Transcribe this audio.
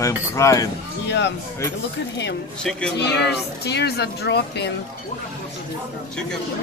I'm crying. Yeah, look at him. Chicken, Tears are dropping. Chicken.